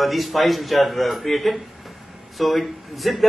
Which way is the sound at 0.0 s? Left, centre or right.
Centre.